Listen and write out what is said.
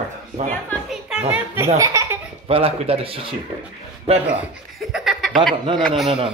Vai lá. Eu vou pintar meu pé. Não. Vai lá cuidar da Titi. Vai pra lá. Vai pra lá. Não, não, não, não, não.